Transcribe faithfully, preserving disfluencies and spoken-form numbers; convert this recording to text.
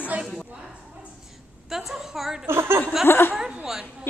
That's a hard that's a hard one.